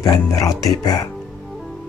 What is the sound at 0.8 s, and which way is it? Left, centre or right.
Speech, left.